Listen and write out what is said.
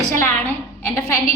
സ്പെഷ്യലാണ്. എന്റെ ഫ്രണ്ടിന്റെ.